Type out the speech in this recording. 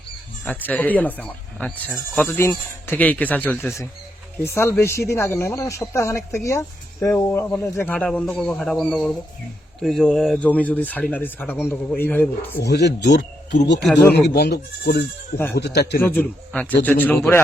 আচ্ছা, খতিয়ান আছে আমার। আচ্ছা, কতদিন থেকে এই কেসাল চলতেছে? কেসাল বেশি দিন আগে নয়, মানে সপ্তাহখানেক থেকে। তো ওরা বলে যে ঘাটা বন্ধ করবো, ঘাটা বন্ধ করবো, তুই জমি যদি ছাড়ি না দিস ঘাটা বন্ধ করবো, এইভাবে বলতেছে। ও হচ্ছে জোর পূর্বক কি জোর হ্যাঁ, জোরপূর্বক। কি বন্ধ করে হতে চাচ্ছে জোর জুলুম। আচ্ছা, জোর জুলুম করে।